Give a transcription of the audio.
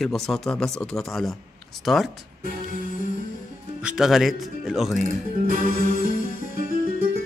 بكل بساطة بس اضغط على start واشتغلت الأغنية.